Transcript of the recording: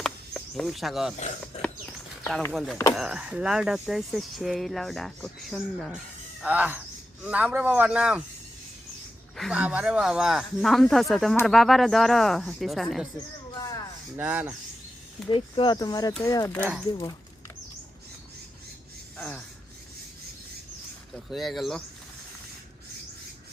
হিমসাগর কারণ কোন। লাউডা তো হচ্ছে সেই লাউডা, খুব সুন্দর। আহ, নাম রে বাবা, নাম বাবা রে বাবা। নাম তো আছে তোমার বাবারে ধরো পিছনে। না না। দেখো তোমার তো দৌড় দিব। তো হয়ে গেল।